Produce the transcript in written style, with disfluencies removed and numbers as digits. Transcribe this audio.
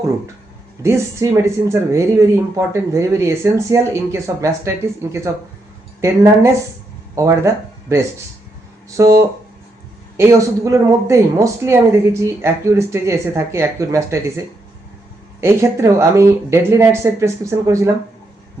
Root. These three medicines are very very important, very very essential in case of mastitis, in case of tenderness over the breasts. So এই ওষুধগুলোর মধ্যেই mostly আমি দেখেছি acute স্টেজে এসে থাকে acute ম্যাস্টাইটিসে। এই ক্ষেত্রেও আমি ডেডলি নাইটসের প্রেসক্রিপশন করেছিলাম।